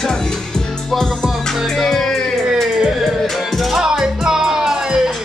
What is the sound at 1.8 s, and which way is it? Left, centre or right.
Music, centre.